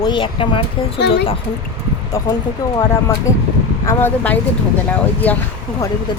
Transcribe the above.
ওই একটা মার খেয়েছিল, তখন থেকে ও আর আমাদের বাড়িতে ঢোকে না, ওই গিয়া ঘরের ভিতর।